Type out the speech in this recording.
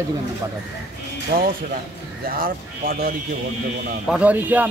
দিবেন না পাটোয়ারি। কও সেটা যে আর পাটোয়ারিকে ভোট দেবো না। পাটোয়ারিকে।